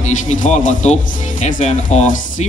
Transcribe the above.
És mint hallhattok, ezen a szín.